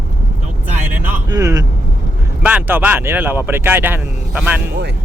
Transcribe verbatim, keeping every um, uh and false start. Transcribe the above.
ตกใจเลยเนาะ อืมบ้านต่อบ้านนี่แหละเราว่าบ่ได้ใกล้ได้ประมาณ โอ้ย